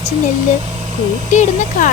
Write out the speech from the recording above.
നെല്ല് കൂട്ടിയിടുന്ന.